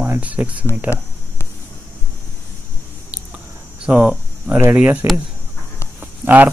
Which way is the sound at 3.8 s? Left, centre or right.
Centre.